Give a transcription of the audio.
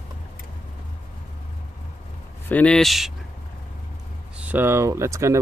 Finish. So let's go and have